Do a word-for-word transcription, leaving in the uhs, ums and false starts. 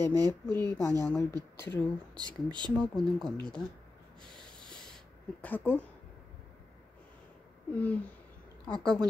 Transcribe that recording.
때문에 뿌리 방향을 밑으로 지금 심어 보는 겁니다. 이렇게 하고, 음, 아까 보니.